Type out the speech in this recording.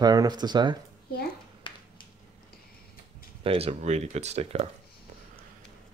Fair enough to say? Yeah. That is a really good sticker.